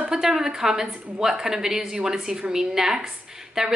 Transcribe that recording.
Put down in the comments what kind of videos you want to see from me next. That